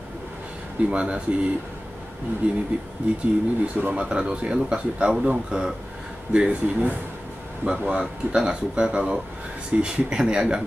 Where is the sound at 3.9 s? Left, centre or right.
Centre.